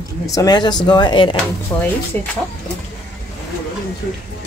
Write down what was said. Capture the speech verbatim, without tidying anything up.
So may I just go ahead and plate it up.